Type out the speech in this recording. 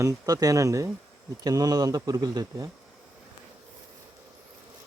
అంతా తేనండి, ఈ కింద ఉన్నదంతా పురుగుల తొట్టి.